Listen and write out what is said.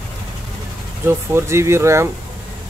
जो 4 GB RAM।